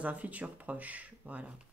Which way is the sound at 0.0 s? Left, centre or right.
Right.